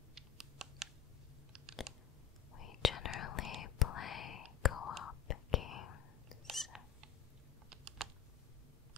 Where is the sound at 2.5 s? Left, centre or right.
Left.